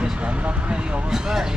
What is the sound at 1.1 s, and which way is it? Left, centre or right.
Speech, centre.